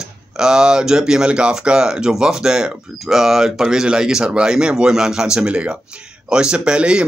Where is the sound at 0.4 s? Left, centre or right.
Centre.